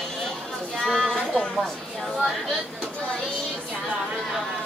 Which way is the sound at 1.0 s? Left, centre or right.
Centre.